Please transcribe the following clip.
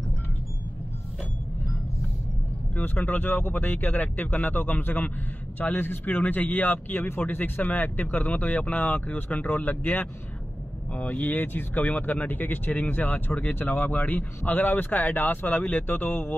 Cruise control चलो आपको पता ही है कि अगर एक्टिव करना तो कम से कम 40 की स्पीड होनी चाहिए आपकी। अभी 46 से मैं एक्टिव कर दूंगा तो ये अपना क्रूज कंट्रोल लग गया है। और ये चीज़ कभी मत करना, ठीक है, कि स्टीयरिंग से हाथ छोड़ के चलाओ आप गाड़ी। अगर आप इसका एडास वाला भी लेते हो तो वो